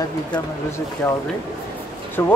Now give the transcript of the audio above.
Have you come and visit Calgary. So.